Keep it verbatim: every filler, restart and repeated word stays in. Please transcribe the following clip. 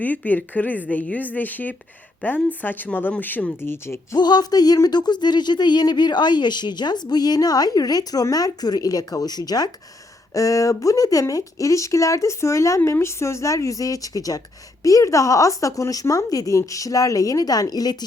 Büyük bir krizle yüzleşip ben saçmalamışım diyecek. Bu hafta yirmi dokuz derecede yeni bir ay yaşayacağız. Bu yeni ay retro Merkür ile kavuşacak. Ee, bu ne demek? İlişkilerde söylenmemiş sözler yüzeye çıkacak. Bir daha asla konuşmam dediğin kişilerle yeniden iletişim